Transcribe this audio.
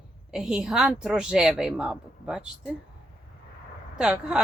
Гігант рожевий, мабуть, бачите? Так, гарно.